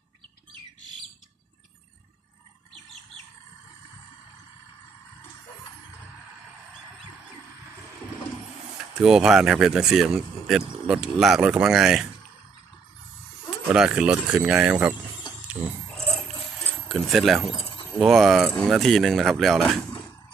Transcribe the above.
ถือว่าผ่านครับ เฮ็ดจั่งซี้ มันเฮ็ดรถลากรถเข้ามาง่าย เวลาขึ้นรถขึ้นง่ายครับ ขึ้นเสร็จแล้ว เพราะว่านาทีหนึ่งนะครับ แล้วละ